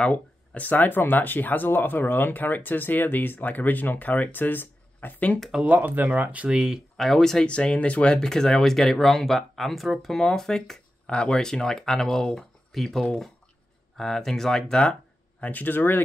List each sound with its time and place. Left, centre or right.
0.1 s speech: left
5.7 s speech: right
6.5 s speech: centre
7.0 s speech: centre
7.4 s speech: left
15.4 s speech: left